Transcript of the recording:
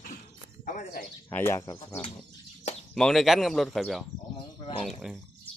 เอามาจะใส่ หายากครับสภาพนี้มองด้วยกันกับรถข่อยเปียว อ๋อมองไป มองเออ